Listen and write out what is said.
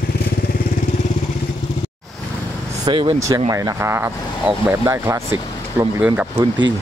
เซเว่นเชียงใหม่นะครับ ออกแบบได้คลาสสิกกลมกลืนกับพื้นที่